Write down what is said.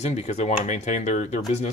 Because they want to maintain their business.